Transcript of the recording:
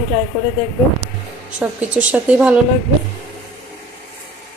Try করে দেখবেন, সব কিছুর সাথেই ভালো লাগবে।